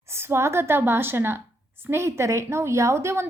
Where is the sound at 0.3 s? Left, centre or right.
Right.